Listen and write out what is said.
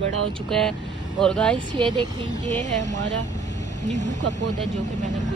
बड़ा हो चुका है। और गाइस ये देखें, ये है हमारा नींबू का पौधा जो कि मैंने।